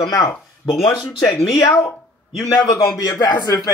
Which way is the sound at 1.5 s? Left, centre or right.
Left.